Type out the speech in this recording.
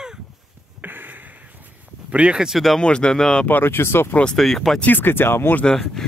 Приехать сюда можно на пару часов просто их потискать, а можно